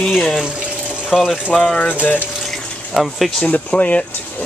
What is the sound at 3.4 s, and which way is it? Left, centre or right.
Speech, left.